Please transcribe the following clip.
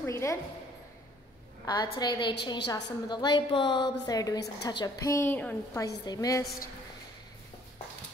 Completed. Today they changed out some of the light bulbs. They're doing some touch-up paint on places they missed.